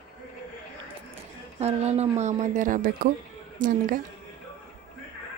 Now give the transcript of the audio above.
ಅವರೆಲ್ಲ ನಮ್ಮ ಮಾಮಂದಿರಾಗಬೇಕು ನನಗೆ.